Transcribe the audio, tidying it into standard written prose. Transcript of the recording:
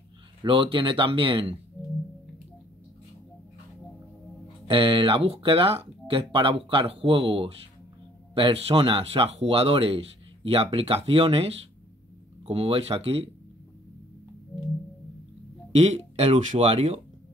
Luego tiene también la búsqueda, que es para buscar juegos, personas, o sea, jugadores y aplicaciones, como veis aquí. Y el usuario.